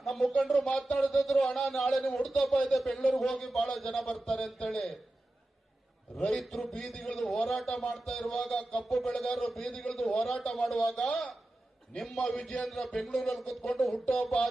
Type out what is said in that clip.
ನಮ್ಮ ಮುಖಂಡರು ಮಾತನಾಡ್ತಿದ್ರು, ಅಣ್ಣ ನಾಳೆ ನೀವು ಹುಟ್ಟುಹಬ್ಬ ಇದೆ, ಬೆಂಗಳೂರಿಗೆ ಹೋಗಿ ಬಹಳ ಜನ ಬರ್ತಾರೆ ಅಂತೇಳಿ. ರೈತರು ಬೀದಿಗಿಳಿದು ಹೋರಾಟ ಮಾಡ್ತಾ ಇರುವಾಗ, ಕಬ್ಬು ಬೆಳೆಗಾರರು ಬೀದಿಗಿಳಿದು ಹೋರಾಟ ಮಾಡುವಾಗ ನಿಮ್ಮ ವಿಜಯೇಂದ್ರ ಬೆಂಗಳೂರಲ್ಲಿ ಕುತ್ಕೊಂಡು ಹುಟ್ಟುಹಬ್ಬ.